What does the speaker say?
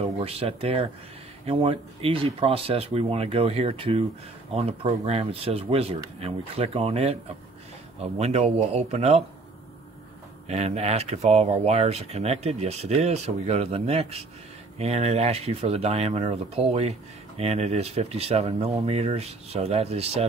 So we're set there. And what easy process, we want to go here to on the program, it says wizard, and we click on it. A window will open up and ask if all of our wires are connected. Yes, it is. So we go to the next, and it asks you for the diameter of the pulley, and it is 57 millimeters. So that is set.